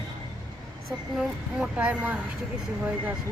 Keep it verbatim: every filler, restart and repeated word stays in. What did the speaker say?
स्वप्न मोठं आहे, महाराष्ट्र केसरी व्हायचं असं.